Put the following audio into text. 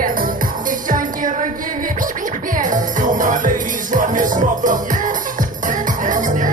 Девчонки, руки вверх. Do my ladies run this mother?